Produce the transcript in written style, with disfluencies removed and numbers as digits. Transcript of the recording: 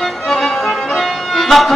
لکھ۔